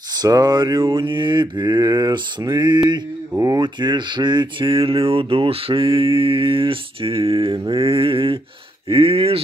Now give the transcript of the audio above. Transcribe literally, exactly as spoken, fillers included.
Царю Небесный, Утешителю души истины, и.